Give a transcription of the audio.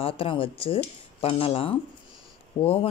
பாத்திரம் வச்சு பண்ணலாம். ஓவன்.